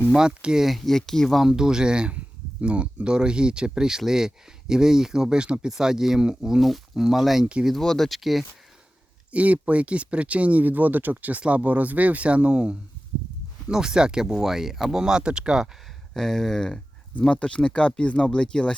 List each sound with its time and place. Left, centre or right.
0.1 s speech: centre
7.4 s speech: centre
7.7 s speech: centre
9.3 s speech: centre
16.1 s speech: centre